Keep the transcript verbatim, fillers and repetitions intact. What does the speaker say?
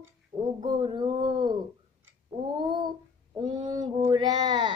ಉಗುರು, ಉ ಉಂಗುರ.